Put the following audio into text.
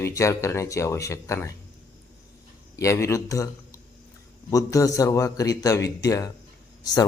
विचार करण्याची आवश्यकता नाही. याविरुद्ध बुद्ध सर्वाकरिता विद्या.